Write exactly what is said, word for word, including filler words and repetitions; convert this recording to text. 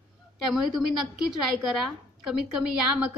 त्यामुळे तुम्ही नक्की ट्राय करा. कमीत कमी या मकर.